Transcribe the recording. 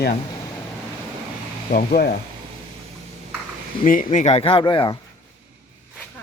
ยัง สองถ้วยเหรอ มีขายข้าวด้วยเหรอ?